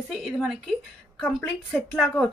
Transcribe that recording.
ఇది మనకి complete set లాగా.